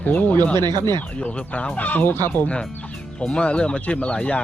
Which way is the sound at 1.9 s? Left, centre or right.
Left.